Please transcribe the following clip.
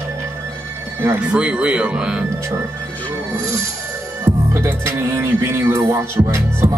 Yeah, Free Rio, man. Detroit. Put that teeny, eeny, beanie little watch away. Somebody.